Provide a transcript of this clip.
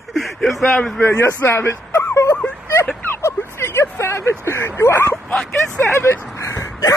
You're savage, man. You're savage. Oh, shit. Oh, shit. You're savage. You are a fucking savage.